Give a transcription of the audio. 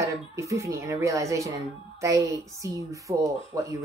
Had an epiphany and a realization, and they see you for what you